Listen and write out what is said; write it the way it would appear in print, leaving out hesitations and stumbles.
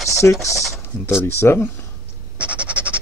6, and 37.